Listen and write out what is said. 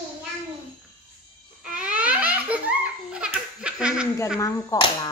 Pinggan mangkok lah.